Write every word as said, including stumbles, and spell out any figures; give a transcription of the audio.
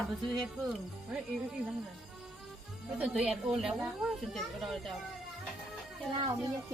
ไปซื้อเฮ็ดเพิ่ง เฮ้ยอีอีนั่งไหน ไม่สนใจแอบโอนแล้วโอ้ยสนใจก็รอเจ้า เล่าไม่